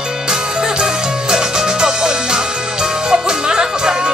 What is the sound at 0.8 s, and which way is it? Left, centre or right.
Music, centre.